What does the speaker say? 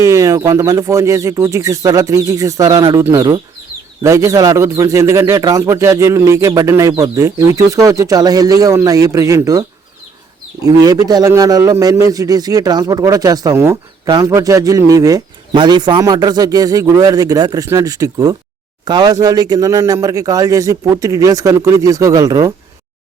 కొంతమంది ఫోన్ చేసి 2 చిక్స్ ఇస్తారా, 3 చిక్స్ ఇస్తారా అని అడుగుతున్నారు. దయచేసి అలా అడగద్దు ఫ్రెండ్స్, ఎందుకంటే ట్రాన్స్పోర్ట్ ఛార్జీలు మీకే బర్డెన్ అయిపోద్ది. ఇవి చూసుకోవచ్చు, చాలా హెల్తీగా ఉన్నాయి ప్రజెంట్. ఇవి ఏపీ తెలంగాణలో మెయిన్ మెయిన్ సిటీస్కి ట్రాన్స్పోర్ట్ కూడా చేస్తాము. ట్రాన్స్పోర్ట్ ఛార్జీలు మీవే. మాది ఫామ్ అడ్రస్ వచ్చేసి గుడివాడ దగ్గర, కృష్ణా డిస్టిక్. కావాల్సిన వాళ్ళు కింద ఉన్న నెంబర్కి కాల్ చేసి పూర్తి డీటెయిల్స్ కనుక్కుని తీసుకోగలరు.